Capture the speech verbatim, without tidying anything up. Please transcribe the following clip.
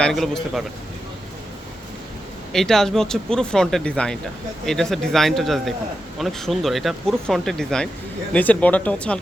ডিজাইনগুলো বুঝতে পারবেন। এইটা আসবে হচ্ছে পুরো ফ্রন্টের ডিজাইনটা। এই ড্রেসের ডিজাইনটা জাস্ট দেখুন, অনেক সুন্দর। এটা পুরো ফ্রন্টের ডিজাইন, নিচের বর্ডারটা হচ্ছে।